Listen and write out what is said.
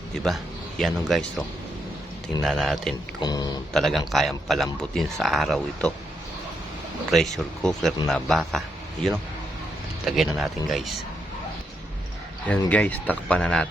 Diba? Yan o guys, oh. Tingnan natin kung talagang kayang palambutin sa araw ito. Pressure cooker na baka. Yun oh. Lagay na natin guys. Yan guys, takpan na natin.